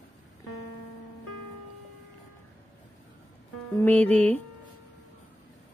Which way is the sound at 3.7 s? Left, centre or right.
Centre.